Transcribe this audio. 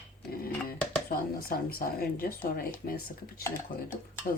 Soğanla sarımsağı önce, sonra ekmeği sıkıp içine koyduk.